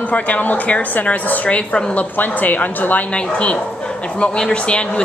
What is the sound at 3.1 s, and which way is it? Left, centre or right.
A woman's voice, left.